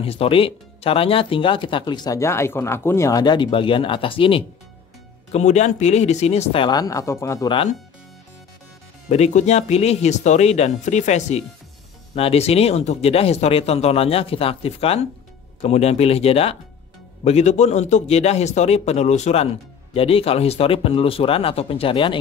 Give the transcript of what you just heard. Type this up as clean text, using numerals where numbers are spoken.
History. Caranya tinggal kita klik saja ikon akun yang ada di bagian atas ini. Kemudian pilih di sini setelan atau pengaturan. Berikutnya pilih history dan privacy. Nah, di sini untuk jeda history tontonannya kita aktifkan. Kemudian pilih jeda. Begitupun untuk jeda history penelusuran. Jadi kalau history penelusuran atau pencarian.